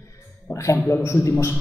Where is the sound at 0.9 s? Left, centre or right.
Left.